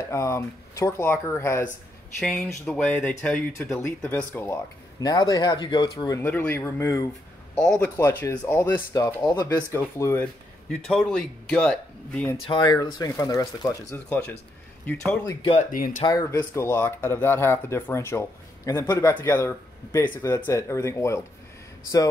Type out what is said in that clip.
TorkLocker has changed the way they tell you to delete the Visco-Lock. Now they have you go through and literally remove all the clutches, all this stuff, all the visco fluid. You totally gut the entire, let's see if I can find the rest of the clutches. This is clutches. You totally gut the entire Visco-Lock out of that half the differential and then put it back together. Basically, that's it. Everything oiled. So